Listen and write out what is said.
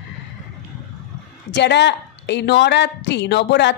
যারা এই নবরাত্রি।